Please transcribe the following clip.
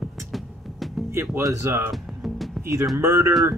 It was either murder.